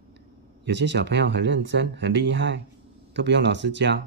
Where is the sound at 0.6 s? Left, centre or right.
Right.